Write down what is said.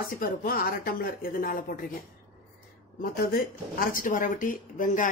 பாசிப்பருப்பும் அரை டம்ளர் எதனால போட்டிருக்கேன். மற்றது அரைச்சிட்டு வரவட்டி வெங்காயம்.